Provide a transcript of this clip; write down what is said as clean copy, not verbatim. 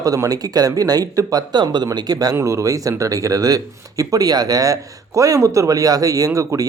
மணிக்கு கிளம்பி நைட்டு 10:50 மணிக்கு பெங்களூருவை சென்றடைகிறது. இப்படியாக கோயமுத்தூர் வழியாக இயங்கக்கூடிய.